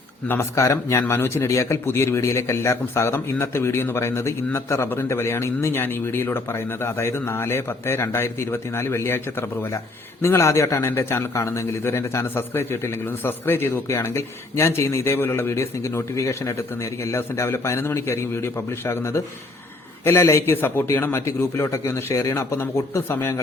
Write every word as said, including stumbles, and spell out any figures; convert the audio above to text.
നമസ്കാരം, ഞാൻ മനോജ് നെടിയാക്കൽ. പുതിയൊരു വീഡിയോയിലേക്ക് എല്ലാവർക്കും സ്വാഗതം. ഇന്നത്തെ വീഡിയോ എന്ന് പറയുന്നത് ഇന്നത്തെ റബ്ബറിന്റെ വിലയാണ് ഇന്ന് ഞാൻ ഈ വീഡിയോയിലൂടെ പറയുന്നത്. അതായത് നാല് പത്ത് രണ്ടായിരത്തി ഇരുപത്തിനാല് വെള്ളിയാഴ്ചത്തെ റബ്ബർ വില. നിങ്ങൾ ആദ്യമായിട്ടാണ് എന്റെ ചാനൽ കാണുന്നതെങ്കിൽ, ഇതുവരെ എന്റെ ചാനൽ സബ്സ്ക്രൈബ് ചെയ്തിട്ടില്ലെങ്കിൽ ഒന്ന് സബ്സ്ക്രൈബ് ചെയ്ത് നോക്കുകയാണെങ്കിൽ ഞാൻ ചെയ്യുന്ന ഇതേപോലുള്ള വീഡിയോസ് നിങ്ങൾക്ക് നോട്ടിഫിക്കേഷൻ ആയിട്ട് എത്തുന്നതായിരിക്കും. എല്ലാ ദിവസവും രാവിലെ പതിനൊന്ന് മണിക്കായിരിക്കും വീഡിയോ പബ്ലിഷ് ആകുന്നത്. എല്ലാ ലൈക്ക് ചെയ്ത് സപ്പോർട്ട് ചെയ്യണം. മറ്റ് ഗ്രൂപ്പിലോട്ടൊക്കെ ഒന്ന് ഷെയർ ചെയ്യണം. അപ്പോൾ നമുക്ക് ഒട്ടും സമയം.